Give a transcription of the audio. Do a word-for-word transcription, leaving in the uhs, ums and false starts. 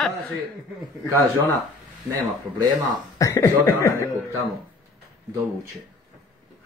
Kaže, kaže ona, nema problema, zove ona nekog tamo, dovuče.